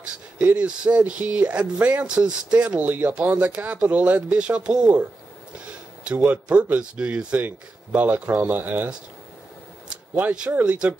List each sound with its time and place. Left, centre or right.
0.4 s speech: right